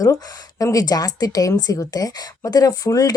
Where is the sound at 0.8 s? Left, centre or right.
Left.